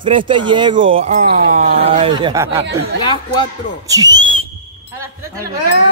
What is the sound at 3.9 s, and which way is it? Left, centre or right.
Speech, centre.